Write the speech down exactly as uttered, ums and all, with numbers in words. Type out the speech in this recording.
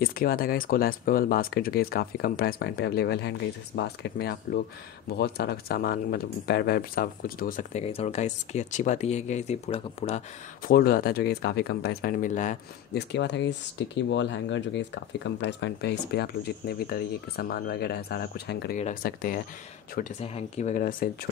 इसके बाद है guys collapsible basket, जो कि इस काफ़ी कम प्राइस पॉइंट पे अवेलेबल है। एंड गाइस इस बास्केट में आप लोग बहुत सारा सामान मतलब पैर वैर सब कुछ धो सकते हैं गाइस। और गाइस इसकी अच्छी बात यह है कि ये पूरा का पूरा फोल्ड हो जाता है, जो कि इस काफ़ी कम प्राइस पॉइंट मिल रहा है। इसके बाद है sticky ball hanger, जो कि इस काफ़ी कम प्राइस पॉइंट पे है। इस पर आप लोग जितने भी तरीके के सामान वगैरह है सारा कुछ हैंग करके रख सकते हैं, छोटे से हैंकी वगैरह से।